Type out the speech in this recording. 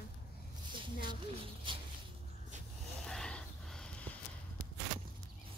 Is melting.